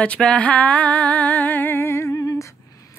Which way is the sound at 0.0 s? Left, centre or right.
Left.